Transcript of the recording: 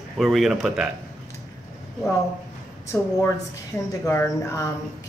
Where are we going to put that? Well, towards kindergarten.